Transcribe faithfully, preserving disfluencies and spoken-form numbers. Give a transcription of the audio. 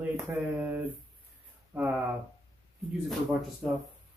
Lathe pad. Uh, you can use it for a bunch of stuff.